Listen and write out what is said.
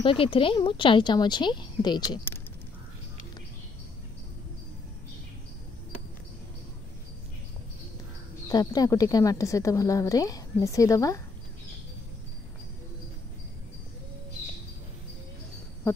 ବାକି ଏଥିରେ ମୁଁ 4 ଚାମଚ ହିଁ ଦେଇଛି। ତାପରେ ଆକୁ ଟିକେ ମାଟି ସହିତ ଭଲ ଭାବରେ ମିଶାଇଦେବା।